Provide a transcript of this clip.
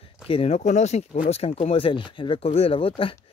Quienes no conocen, que conozcan cómo es el recorrido de la ruta.